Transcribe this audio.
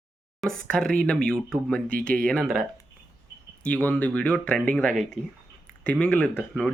ನಮಸ್ಕಾರ ರೀ ನಮ್ಮ ಯೂಟ್ಯೂಬ್ ಮಂದಿಗೆ. ಏನಂದ್ರೆ ಈಗ ಒಂದು ವಿಡಿಯೋ ಟ್ರೆಂಡಿಂಗ್ದಾಗ ಐತಿ, ತಿಮಿಂಗಲದ್ದು ನೋಡಿ.